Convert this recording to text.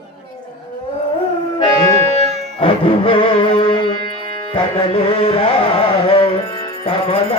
అదిగో కనలేరా కమల.